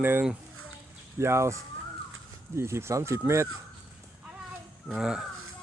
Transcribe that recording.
หนึ่ง ยาว 20-30 เมตร นะฮะ